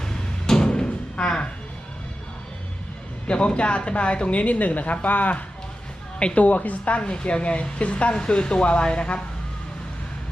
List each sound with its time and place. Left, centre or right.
0.0 s door: centre
3.2 s a woman's voice: left
6.1 s a woman's voice: left
6.4 s a woman's voice: left